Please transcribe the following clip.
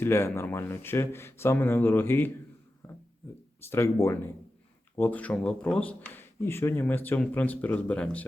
Стріляє нормально, чи саме недорогий страйкбольний. Вот в чому вопрос. І сьогодні ми в цьому, в принципі, розберемося.